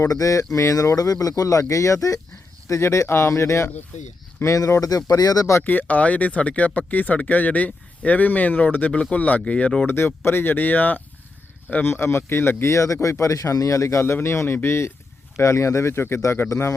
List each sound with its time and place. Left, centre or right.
0.0 s speech: left
5.6 s speech: left
9.8 s a man's voice: left
12.6 s a man's voice: left